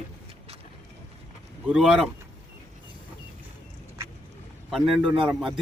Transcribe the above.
గురువారం 12:30 మధ్య.